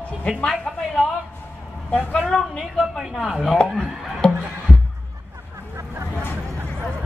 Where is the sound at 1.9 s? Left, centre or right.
Left.